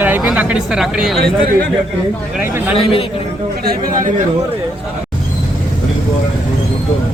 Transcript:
అయిపోయింది, అక్కడ ఇస్తారు, అక్కడ. ఇక్కడ అయిపోయింది. తొలగిపోవాలని కోరుకుంటూ.